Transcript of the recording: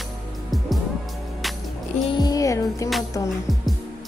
Y el último tono.